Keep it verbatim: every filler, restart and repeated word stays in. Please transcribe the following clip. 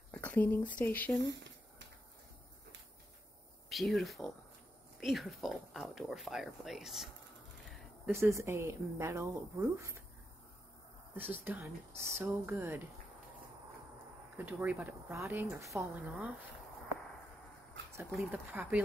Our cleaning station. Beautiful, beautiful outdoor fireplace. This is a metal roof. This is done so good. Don't have to worry about it rotting or falling off. So I believe the property